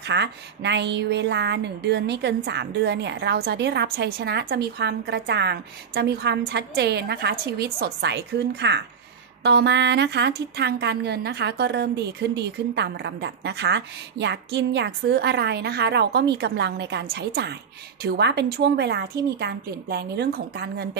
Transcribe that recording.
คะ ในเวลา 1 เดือนไม่เกิน 3 เดือนเนี่ยเราจะได้รับชัยชนะจะมีความกระจ่าง จะมีความชัดเจนนะคะ ชีวิตสดใสขึ้นค่ะ ต่อมานะคะทิศทางการเงินนะคะ ก็เริ่มดีขึ้นดีขึ้นตามลำดับนะคะ อยากกินอยากซื้ออะไรนะคะ เราก็มีกำลังในการใช้จ่าย ถือว่าเป็นช่วงเวลาที่มีการเปลี่ยนแปลงในเรื่องของการเงิน